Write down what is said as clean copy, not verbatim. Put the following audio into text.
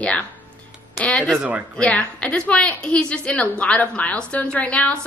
Yeah. And it doesn't work. Yeah. At this point, he's just in a lot of milestones right now.